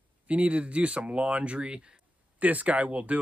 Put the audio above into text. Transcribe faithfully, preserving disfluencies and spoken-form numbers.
If you needed to do some laundry, this guy will do